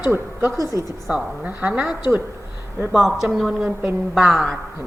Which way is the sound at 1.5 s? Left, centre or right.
Right.